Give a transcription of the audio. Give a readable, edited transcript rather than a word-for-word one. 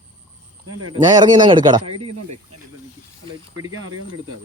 ഞാൻ ഇറങ്ങി അങ്ങ് എടുക്കടാ. സൈഡിൽ നിന്നുണ്ടേ. അല്ല, പിടിക്കാൻ അറിയാവുന്ന എടുത്താൽ മതി.